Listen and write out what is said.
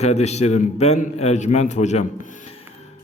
Kardeşlerim, ben Ercüment Hocam.